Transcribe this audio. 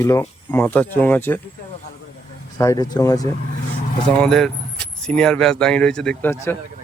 এগুলো মাথার চোঙ আছে, সাইডের চোঙ আছে। আমাদের সিনিয়র ব্যাচ দাঁড়িয়ে রয়েছে, দেখতে পাচ্ছ।